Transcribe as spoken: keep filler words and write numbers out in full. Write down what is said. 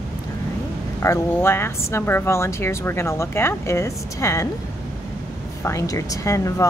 All right. Our last number of volunteers we're gonna look at is ten. Find your ten volunteers.